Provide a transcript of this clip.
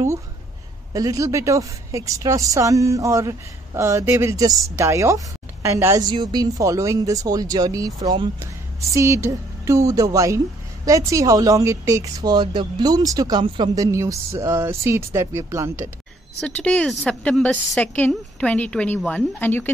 A little bit of extra sun or they will just die off. And as you've been following this whole journey from seed to the vine, let's see how long it takes for the blooms to come from the new seeds that we've planted. So today is September 2nd, 2021, and you can